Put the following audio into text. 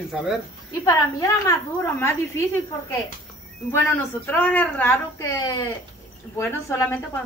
Sin saber. Y para mí era más duro, más difícil porque, bueno, nosotros es raro que, bueno, solamente cuando